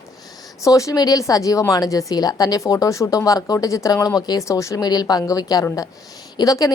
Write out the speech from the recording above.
Social മീഡിയയിൽ സജീവമാണ് ജസീല. തന്റെ ഫോട്ടോഷൂട്ടും വർക്കൗട്ട് ചിത്രങ്ങളുമൊക്കെ സോഷ്യൽ മീഡിയയിൽ പങ്കുവയ്ക്കാറുണ്ട്. ഇതൊക്കെ.